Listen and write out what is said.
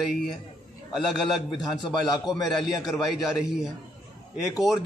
रही है, अलग अलग विधानसभा इलाकों में रैलियां करवाई जा रही है। एक और।